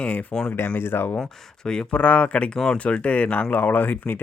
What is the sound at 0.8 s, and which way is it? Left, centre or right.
Speech, left.